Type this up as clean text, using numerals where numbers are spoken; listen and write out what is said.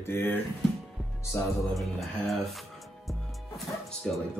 There, size 11.5. It's got like the